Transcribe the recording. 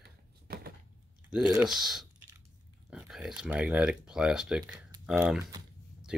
This, okay, it's magnetic plastic. See